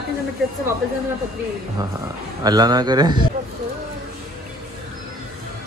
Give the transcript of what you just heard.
जब मैं ट्रिप से वापस आया, मैं पतली हुई। हाँ, अल्लाह ना करे।